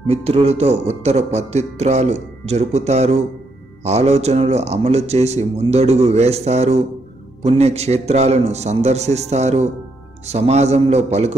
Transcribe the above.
మిత్రులతో ఉత్తర ప్రత్యుత్తరాలు జరుపుతారు. ఆలోచనలు అమలు చేసి ముందడుగు వేస్తారు. పుణ్యక్షేత్రాలను సందర్శిస్తారు. సమాజంలో పలుకు.